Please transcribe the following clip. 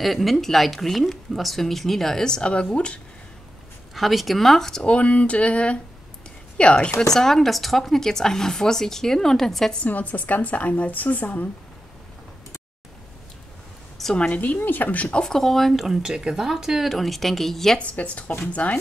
Mint Light Green, was für mich lila ist, aber gut. Habe ich gemacht und ja, ich würde sagen, das trocknet jetzt einmal vor sich hin und dann setzen wir uns das Ganze einmal zusammen. So, meine Lieben, ich habe ein bisschen aufgeräumt und gewartet und ich denke, jetzt wird es trocken sein.